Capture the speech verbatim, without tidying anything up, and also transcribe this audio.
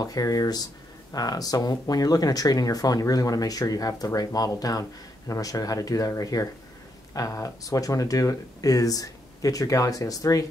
Carriers. Uh, so when you're looking to trade in your phone, you really want to make sure you have the right model down, and I'm going to show you how to do that right here. Uh, so what you want to do is get your Galaxy S three.